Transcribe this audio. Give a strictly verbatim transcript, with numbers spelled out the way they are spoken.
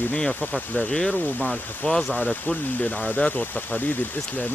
الدينية فقط لا غير، ومع الحفاظ على كل العادات والتقاليد الإسلامية.